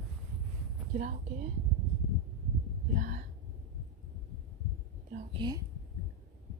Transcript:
กีฬาโอเค กีฬา กีฬาโอเค.